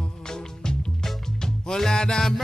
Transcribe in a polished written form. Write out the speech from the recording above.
Oh, Lord, have